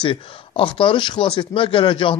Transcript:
Axtarış xilasetmə qərargahının.